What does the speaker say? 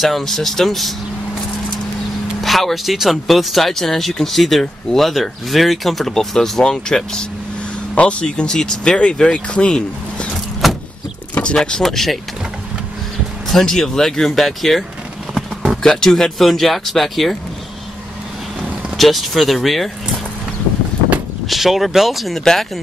Sound systems. Power seats on both sides, and as you can see, they're leather. Very comfortable for those long trips. Also, you can see it's very, very clean. It's in excellent shape. Plenty of legroom back here. Got two headphone jacks back here, just for the rear. Shoulder belt in the back and